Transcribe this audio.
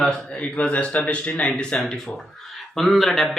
It was established in 1974. 1970.